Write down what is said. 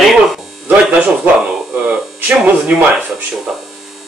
Ну вот, давайте начнем с главного. Чем мы занимаемся вообще вот так?